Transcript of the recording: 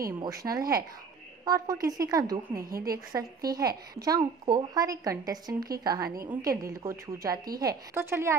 Emotional है और वो किसी का दुख नहीं देख सकती है, जहाँ उनको हर एक कंटेस्टेंट की कहानी उनके दिल को छू जाती है। तो चलिए।